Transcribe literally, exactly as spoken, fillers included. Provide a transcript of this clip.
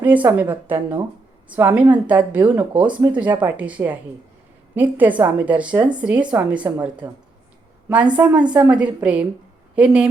प्रिय स्वामी भक्तांनो, स्वामी म्हणतात, भिवू नकोस, मी तुझ्या पाठीशी आहे. नित्य स्वामी दर्शन. श्री स्वामी समर्थ. माणसा माणसामधील प्रेम हे नेहमी.